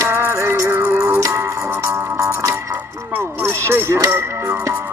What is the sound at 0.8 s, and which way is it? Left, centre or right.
Music, centre.